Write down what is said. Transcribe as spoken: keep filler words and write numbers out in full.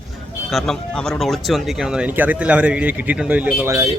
കാരണം അവരോട് ഒളിച്ചു വന്നിരിക്കുകയാണെന്ന് എനിക്കറിയത്തില്ല അവരെ വീഡിയോ കിട്ടിയിട്ടുണ്ടോ ഇല്ലയോ എന്നുള്ള കാര്യം.